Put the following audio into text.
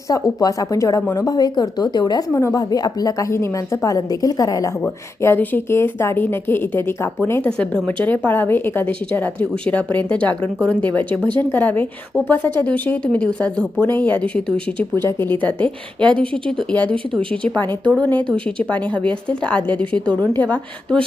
उपवास आपण जेवढा मनोभावे करतो तेवढ्याच मनोभावे आपल्याला काही नियमांचं पालन देखील करायला हवं. या दिवशी केस, दाढी, नखे इत्यादी कापू नये, तसं ब्रह्मचर्य पाळावे. एकादशीच्या रात्री उशिरापर्यंत जागरण करून देवाचे भजन करावे. उपवासाच्या दिवशी तुम्ही दिवसात झोपू नये. या दिवशी तुळशीची पूजा केली जाते. या दिवशी तुळशीची पाने तोडू नये. तुळशीची पाने हवी असतील तर आदल्या दिवशी तोडून ठेवा. तुळशी.